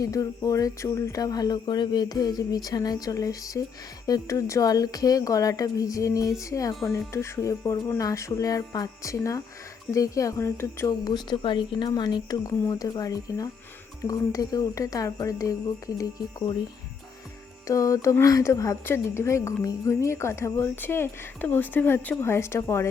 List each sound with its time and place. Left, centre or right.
0.0 s speech: left
6.4 s music: left
9.1 s music: left
11.0 s speech: left
12.5 s speech: left
17.7 s music: left
20.8 s speech: left